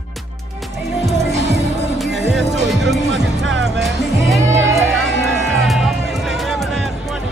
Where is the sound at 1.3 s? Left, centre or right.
Right.